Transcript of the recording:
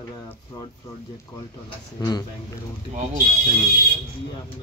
Fraud যে call টল আছে, ব্যাংকের OTP দিয়ে আপনার।